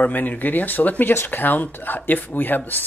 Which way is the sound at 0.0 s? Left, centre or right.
Left.